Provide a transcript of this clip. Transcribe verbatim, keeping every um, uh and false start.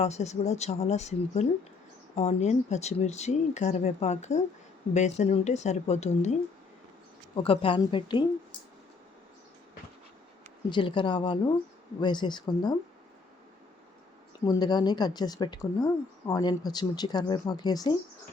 Process కూడా చాలా simple. Onion, పచ్చిమిర్చి, కరివేపాకు, బేసన్ ఉంటే సరిపోతుంది. ఒక ప్యాన్ పెట్టి జీలకర్ర ఆవాలు వేసేసుకుందాం. ముందుగానే కట్ చేసి పెట్టుకున్న ఆనియన్, పచ్చిమిర్చి, కరివేపాకు వేసి.